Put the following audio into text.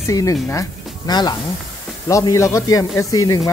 SC1 นะ หน้าหลัง รอบนี้เราก็เตรียม SC1 มา